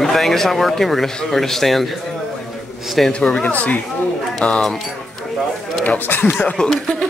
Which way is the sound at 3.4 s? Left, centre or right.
Left.